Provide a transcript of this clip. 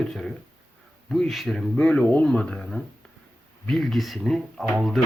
Ötürü bu işlerin böyle olmadığının bilgisini aldım.